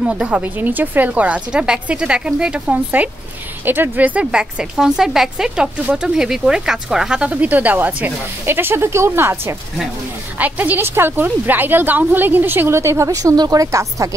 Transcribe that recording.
মধ্যে হবে, যে নিচে ফ্রেল করা আছে। এটা ব্যাক সাইডে দেখেন ভাই, এটা ফ্রন্ট সাইড, এটা ড্রেসের back side, front side back side top to bottom heavy করে কাজ করা, হাতা তো ভিতরে দেওয়া আছে। এটার সাথে কি ওড়না আছে? হ্যাঁ, ওড়না আছে। একটা জিনিস খেয়াল করুন, ব্রাইডাল গাউন হলে কিন্তু সেগুলোতে এইভাবে সুন্দর করে কাজ থাকে।